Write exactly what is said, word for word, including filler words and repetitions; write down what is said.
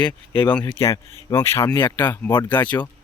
এবং এবং সামনে একটা বটগাছও।